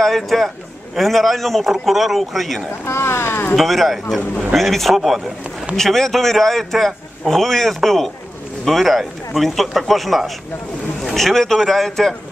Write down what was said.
Довіряєте Генеральному прокурору України? Довіряєте. Він від "Свободи". Чи ви довіряєте голові СБУ? Довіряєте, бо він також наш. Чи ви довіряєте